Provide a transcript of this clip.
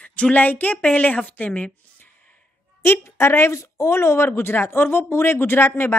जुलाई के पहले हफ्ते में। It arrives all over Gujarat, और वो पूरे गुजरात में।